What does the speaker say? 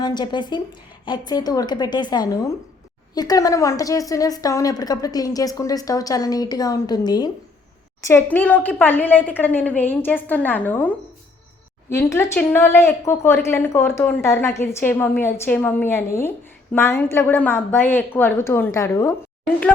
అని చెప్పేసి ఎగ్స్ అయితే ఉడకపెట్టేశాను. ఇక్కడ మనం వంట చేస్తూనే స్టవ్ని ఎప్పటికప్పుడు క్లీన్ చేసుకుంటే స్టవ్ చాలా నీట్గా ఉంటుంది. చట్నీలోకి పల్లీలు అయితే ఇక్కడ నేను వేయించేస్తున్నాను. ఇంట్లో చిన్నోళ్ళే ఎక్కువ కోరికలన్నీ కోరుతూ ఉంటారు, నాకు ఇది చేయి మమ్మీ, అది చేయి మమ్మీ అని. మా ఇంట్లో కూడా మా అబ్బాయి ఎక్కువ అడుగుతూ ఉంటాడు. ఇంట్లో.